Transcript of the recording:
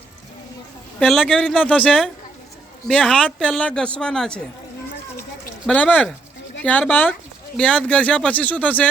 પહેલાં કેવી રીતના થશે? બે હાથ પહેલાં ઘસવાના છે, બરાબર? ત્યારબાદ બે હાથ ઘસ્યા પછી શું થશે?